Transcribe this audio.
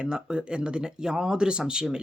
എന്നതിന് യാതൊരു സംശയവുമില്ല.